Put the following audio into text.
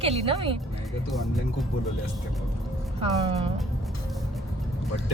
केली ना मी. नाही का, तू ऑनलाईन खूप बोलवले असते मग. हा. बड्डे.